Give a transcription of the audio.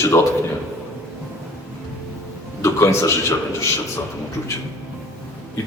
Cię dotknie, do końca życia będziesz szedł za tym uczuciem. I